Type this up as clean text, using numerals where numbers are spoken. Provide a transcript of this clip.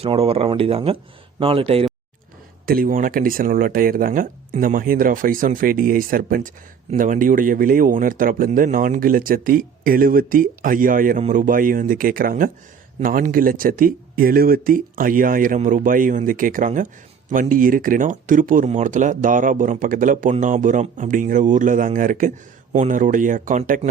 வர்ற வண்டி தாங்க. நாலு டயர் தெளிவான கண்டிஷனில் உள்ள டயர் தாங்க. இந்த மஹேந்திரா 575 DI Sarpanch இந்த வண்டியுடைய விலை ஓனர் தரப்புலேருந்து 4,75,000 ரூபாய் வந்து கேட்குறாங்க. 4,75,000 ரூபாய் வந்து கேட்குறாங்க. வண்டி இருக்கிற இடம் திருப்பூர் மாவட்டத்தில் தாராபுரம் பக்கத்தில் பொன்னாபுரம் அப்படிங்கிற ஊரில் தாங்க இருக்குது. ஓனருடைய கான்டாக்ட்.